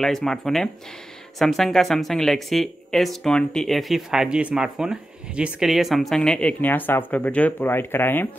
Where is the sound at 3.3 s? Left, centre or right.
Centre.